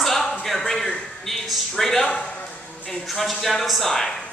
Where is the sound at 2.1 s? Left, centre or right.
Left.